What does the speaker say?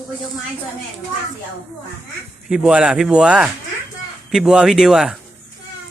ไปยกไม้ช่วยแม่หนูแป๊บเดียว พี่บัวล่ะ พี่บัว พี่บัว พี่ดิวอ่ะ